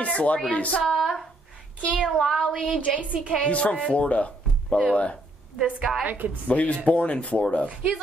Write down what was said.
Celebrities. Franta, Kian Lawley, JC K. He's from Florida, by the way. This guy. I could see Well, he was born in Florida. He's